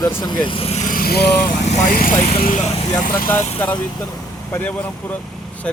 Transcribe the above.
दर्शन घ्यायचं व पायी सायकल यात्रा का करावी, तर पर्यावरणपूरक.